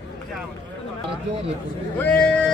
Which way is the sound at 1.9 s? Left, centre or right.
Centre.